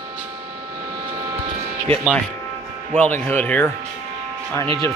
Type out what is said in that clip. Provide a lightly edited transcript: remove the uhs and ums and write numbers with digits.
Get my welding hood here. I need you to